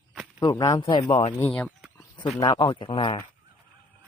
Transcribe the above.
สูบน้ำใส่บ่อนี่ครับ สูบน้ำออกจากนา